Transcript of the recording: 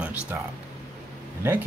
Stock. And that